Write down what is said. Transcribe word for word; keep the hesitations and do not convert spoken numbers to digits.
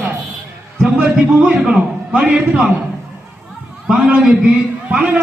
செம்பருத்தி பூவும் இருக்கணும். மறுபடியும் எடுத்துட்டு வாங்க. பனங்கிழங்கு இருக்கு. பனங்கிழங்கு.